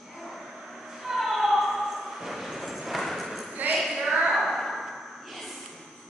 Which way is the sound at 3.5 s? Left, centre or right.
Right.